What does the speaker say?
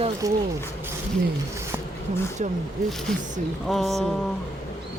하고 네, 0.1펜스, 2펜스.